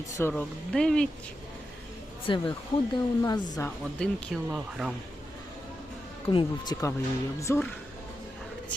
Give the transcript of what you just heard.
49. Це виходить у нас за 1 кілограм. Кому був цікавий мій обзор.